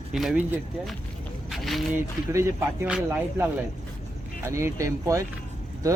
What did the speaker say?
ही नवीन jetty आहे आणि तिकडे जे पाठीमागे लाईट लागलाय आणि टेम्पो आहेत. तर.